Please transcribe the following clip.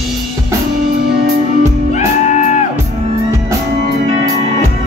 (no speech)